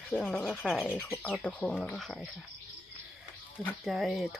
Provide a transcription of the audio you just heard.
เครื่องเราก็ขาย เอาแต่โครงเราก็ขายค่ะ สนใจ